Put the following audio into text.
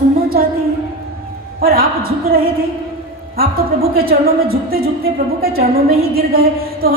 सुनना चाहते हैं और आप झुक रहे थे। आप तो प्रभु के चरणों में झुकते झुकते प्रभु के चरणों में ही गिर गए। तो।